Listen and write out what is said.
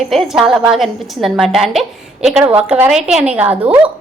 అయితే చాలా బాగా అనిపించింది అనమాట. అంటే ఇక్కడ ఒక వెరైటీ అని కాదు,